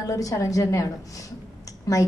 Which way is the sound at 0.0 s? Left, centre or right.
Left.